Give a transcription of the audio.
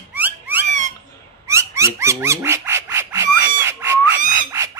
Mithu.